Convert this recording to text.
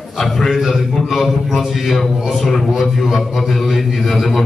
I pray that the good Lord who brought you here will also reward you accordingly in the name of